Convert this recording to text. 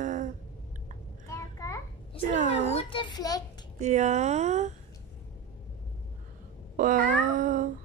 Ist nur ein roter Fleck. Ja. Wow.